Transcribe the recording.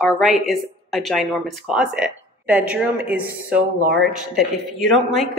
Our right is a ginormous closet. Bedroom is so large that if you don't like